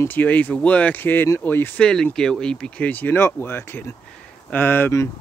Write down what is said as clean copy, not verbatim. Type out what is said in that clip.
You're either working or you're feeling guilty because you're not working.